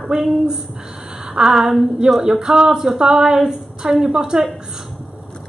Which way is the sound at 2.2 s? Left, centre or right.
Centre.